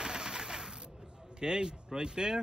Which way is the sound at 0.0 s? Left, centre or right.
Right.